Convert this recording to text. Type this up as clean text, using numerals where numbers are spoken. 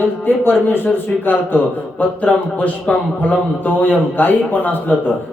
ते परमेश्वर स्वीकारतो. पत्रम पुष्पम फलम तोयम काही पण असलं तर.